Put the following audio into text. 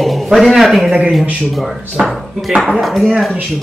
Pwede na natin ilagay yung sugar. So, Okay. Yeah, lagyan natin yung sugar.